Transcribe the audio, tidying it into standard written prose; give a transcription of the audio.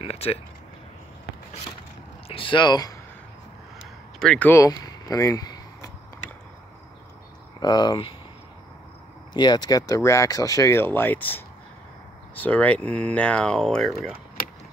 And that's it. So, it's pretty cool. I mean, yeah, it's got the racks. I'll show you the lights. So right now, here we go.